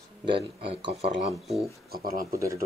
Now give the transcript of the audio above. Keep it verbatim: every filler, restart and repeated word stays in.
Dan uh, cover lampu, cover lampu dari.